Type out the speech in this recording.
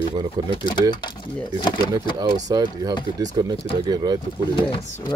You're going to connect it there? Yes. If you connect it outside, you have to disconnect it again, right? To put it in. Yes.